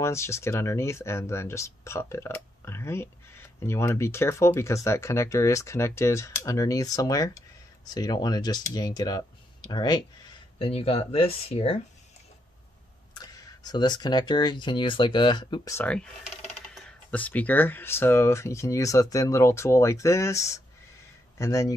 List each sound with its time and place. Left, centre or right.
0.0 s speech: centre
13.1 s speech: centre